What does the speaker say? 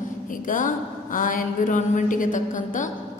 ಈಗ ಆ ಎನ್ವಿರಾನ್ಮೆಂಟಿಗೆ ತಕ್ಕಂಥ.